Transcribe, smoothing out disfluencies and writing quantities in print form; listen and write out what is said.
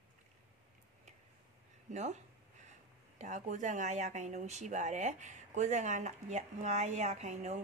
နော်။ ဒါ 95 ရာခိုင်နှုန်းရှိပါတယ်။ 95 ရာခိုင်နှုန်း။